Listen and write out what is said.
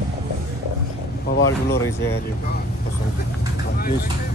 बवाल ठुलो रहेछ यार यो पसल।